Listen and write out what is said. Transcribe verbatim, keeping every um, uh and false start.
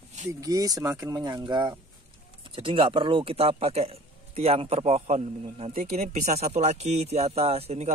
Tinggi semakin menyangga. Jadi nggak perlu kita pakai tiang per pohon, teman-teman. Nanti ini bisa satu lagi di atas. Ini.